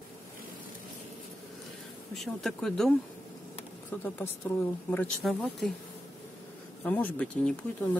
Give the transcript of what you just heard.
В общем, вот такой дом кто-то построил, мрачноватый. А может быть, и не будет он.